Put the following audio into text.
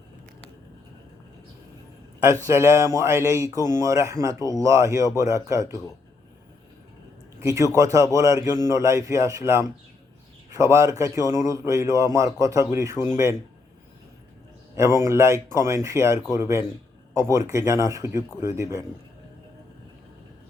আসসালামু আলাইকুম রহমতুল্লাহ বরাকাতুহ। কিছু কথা বলার জন্য লাইফে আসলাম। সবার কাছে অনুরোধ রইল, আমার কথাগুলি শুনবেন এবং like, comment, share করবেন, অপরকে জানার সুযোগ করে দিবেন।